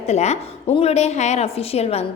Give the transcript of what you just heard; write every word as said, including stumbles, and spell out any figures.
இடத்துல உங்களுடைய higher official வந்து.